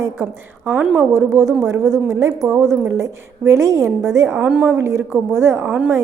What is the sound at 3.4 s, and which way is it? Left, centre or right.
Speech, right.